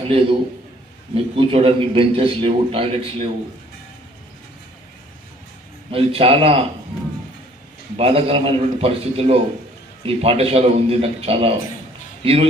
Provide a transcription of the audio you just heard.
లేదు, మీకు కూర్చోవడానికి బెంచెస్ లేవు, టాయిలెట్స్ లేవు. మరి చాలా బాధాకరమైనటువంటి పరిస్థితుల్లో ఈ పాఠశాల ఉంది. నాకు చాలా ఈరోజు.